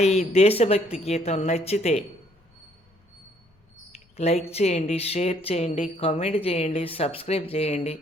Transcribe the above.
ఈ దేశభక్తి గీతం నచ్చితే లైక్ చేయండి, షేర్ చేయండి, కామెంట్ చేయండి, సబ్స్క్రైబ్ చేయండి.